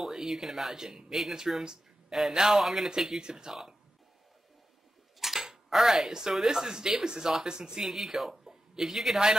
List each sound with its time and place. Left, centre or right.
0.0 s speech: centre
1.6 s a sound: centre
2.3 s speech: centre
5.2 s speech: centre
7.9 s a man's voice: centre